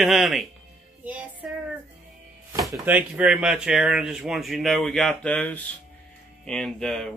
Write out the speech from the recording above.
Honey. Yes, sir. So thank you very much, Aaron. I just wanted you to know we got those. And